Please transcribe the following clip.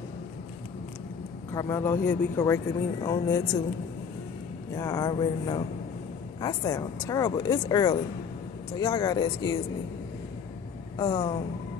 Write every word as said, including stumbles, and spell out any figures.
Carmelo, he'll be correcting me on that too. Y'all already know. I sound terrible. It's early, so y'all gotta excuse me. Um.